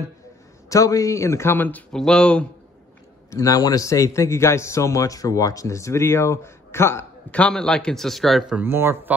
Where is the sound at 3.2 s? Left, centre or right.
Centre.